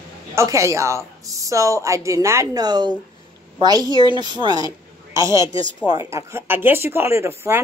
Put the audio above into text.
Okay, y'all. So I did not know right here in the front, I had this part. I guess you call it a